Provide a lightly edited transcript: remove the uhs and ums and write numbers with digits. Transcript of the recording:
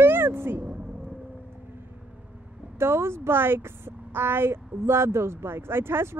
Fancy. Those bikes, I love those bikes. I test